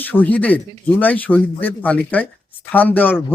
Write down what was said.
জুলাই শহীদদের তালিকায় স্থান দেওয়ার।